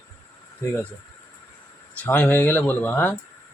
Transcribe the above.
ঠিক আছে, ছাই হয়ে গেলে বলবা। হ্যাঁ।